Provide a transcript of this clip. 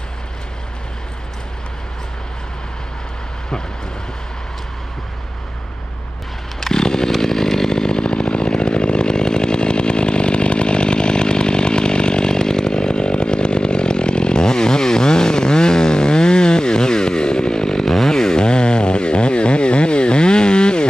(no speech)